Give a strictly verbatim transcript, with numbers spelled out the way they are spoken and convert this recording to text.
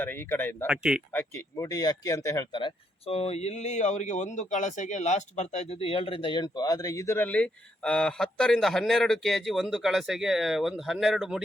ಈ ಕಡೆಯಿಂದ. ಅಕ್ಕಿ. ಅಕ್ಕಿ, ಮುಡಿ ಅಕ್ಕಿ ಅಂತ ಹೇಳ್ತಾರೆ. ಸೊ ಇಲ್ಲಿ ಅವರಿಗೆ ಒಂದು ಕಳಸೆಗೆ ಲಾಸ್ಟ್ ಬರ್ತಾ ಇದ್ದಿದ್ದು ಏಳರಿಂದ ಎಂಟು. ಆದ್ರೆ ಇದರಲ್ಲಿ ಆ, ಹತ್ತರಿಂದ ಹನ್ನೆರಡು ಕೆಜಿ ಒಂದು ಕಳಸೆಗೆ, ಒಂದು ಹನ್ನೆರಡು ಮುಡಿ.